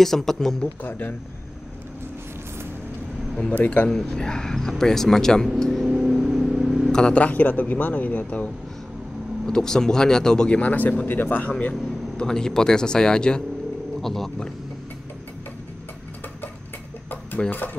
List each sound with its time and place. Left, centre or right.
0.0 s speech: centre
0.8 s speech: left
3.5 s speech: left
4.1 s speech: centre
5.9 s vehicle: centre
6.9 s a sound: centre
7.2 s speech: left
9.5 s speech: centre
10.5 s speech: left
12.2 s speech: centre
14.0 s speech: centre
17.4 s speech: centre